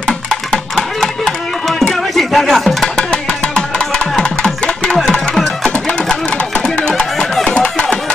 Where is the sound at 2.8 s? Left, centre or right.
Centre.